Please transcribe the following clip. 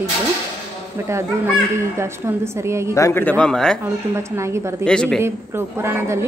But ಅದು ನನಗೆ ಈಗ ಅಷ್ಟೊಂದು ಸರಿಯಾಗಿ ಗೊತ್ತಿಲ್ಲ. ಅವಳು ತುಂಬ ಚೆನ್ನಾಗಿ ಬರೆದಿದ್ಲು. ಇದೇ ಪುರಾಣದಲ್ಲಿ.